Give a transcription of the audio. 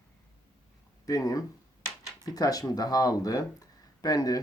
Benim bir taşımı daha aldı. Ben de.